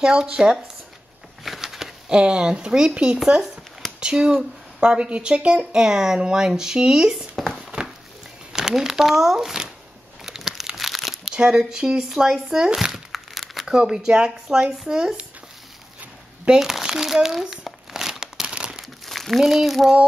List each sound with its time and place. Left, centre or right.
0.0 s speech: centre
1.4 s a sound: centre
2.0 s speech: centre
8.5 s speech: centre
10.2 s crumpling: centre
11.3 s speech: centre
13.7 s speech: centre
16.5 s crumpling: centre
19.0 s speech: centre